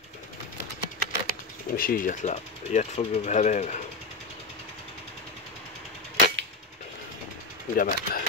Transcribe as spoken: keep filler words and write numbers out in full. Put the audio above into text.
مشي جت، لا جت فوق بهذين جابتها.